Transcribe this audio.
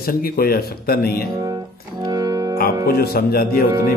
की कोई आवश्यकता नहीं है, आपको जो समझा दिया उतनी।